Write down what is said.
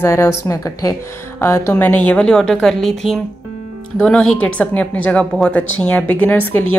ज़ाहिर है उसमें इकट्ठे। तो मैंने ये वाली ऑर्डर कर ली थी। दोनों ही किट्स अपनी अपनी जगह बहुत अच्छी हैं, बिगिनर्स के लिए।